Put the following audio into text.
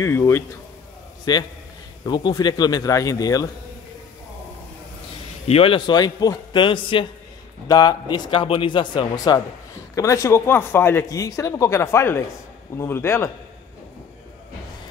2008, certo? Eu vou conferir a quilometragem dela. E olha só a importância da descarbonização, moçada. A caminhonete chegou com uma falha aqui. Você lembra qual que era a falha, Alex? O número dela?